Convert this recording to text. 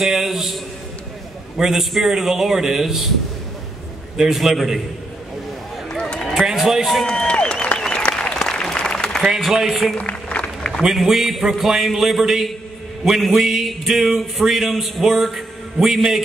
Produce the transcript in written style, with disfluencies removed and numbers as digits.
Says, where the Spirit of the Lord is, there's liberty. Translation? Translation? When we proclaim liberty, when we do freedom's work, we make